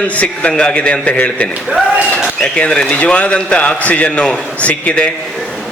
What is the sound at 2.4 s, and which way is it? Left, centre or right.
A man's voice, centre.